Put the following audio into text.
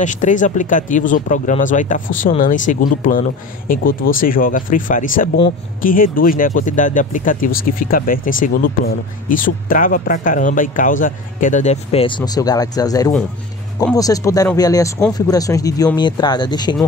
Três aplicativos ou programas vai estar funcionando em segundo plano enquanto você joga Free Fire. Isso é bom, que reduz, né, a quantidade de aplicativos que fica aberto em segundo plano. Isso trava pra caramba e causa queda de FPS no seu Galaxy A01. Como vocês puderam ver ali as configurações de idioma e entrada, deixei no